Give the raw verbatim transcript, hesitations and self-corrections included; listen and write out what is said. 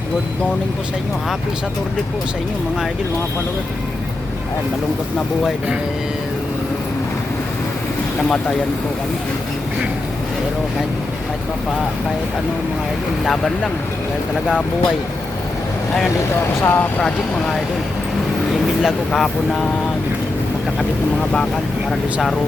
Good morning po sa inyo. Happy Saturday po sa inyo mga idol, mga follower. Ayan, malungkot na buhay dahil namatayan po kami. Pero kahit kahit pa, pa kahit ano mga idol, laban lang dahil talaga buhay. Ay, nandito ako sa project mga idol. Yung binlag ko kahapon na magkakabit ng mga bakal para doon sa room.